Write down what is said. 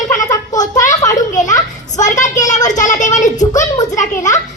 खानाचा कोथळा फाडून गेला, स्वर्गात गेल्यावर ज्याला देवाने झुकून मुजरा केला.